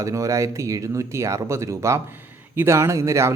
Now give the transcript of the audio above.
11,760 രൂപ. ഇതാണ് ഇന്ന് രാവിലെ.